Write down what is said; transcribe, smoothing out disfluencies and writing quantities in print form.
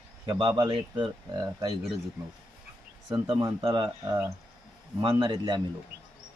ह्या बाबाला एकतर काही गरजच नव्हती. संत महंताला मानणाऱ्यातले आम्ही लोक.